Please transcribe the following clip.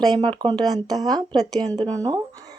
Fry ಮಾಡ್ಕೊಂಡ್ರೆ ಅಂತಹ ಪ್ರತಿಯೊಂದೂ.